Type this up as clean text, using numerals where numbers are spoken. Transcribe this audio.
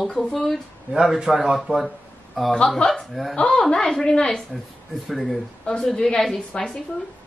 Local food? Yeah, we tried hot pot. Hot pot? Yeah. Oh, nice, really nice. It's pretty good. Oh, so do you guys eat spicy food?